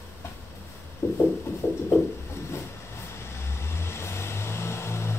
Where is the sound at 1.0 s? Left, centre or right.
Left.